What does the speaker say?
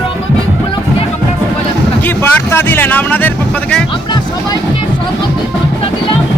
নবমী উপলক্ষে আমরা শোভাযাত্রা। কি বার্তা দিলেন আপনাদের পক্ষ থেকে? আমরা সবাইকে সংহতির বার্তা দিলাম।